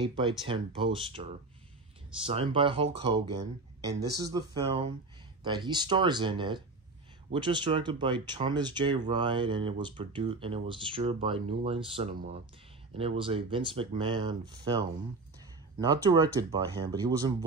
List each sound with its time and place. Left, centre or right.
0.0 s speech: centre
2.2 s speech: centre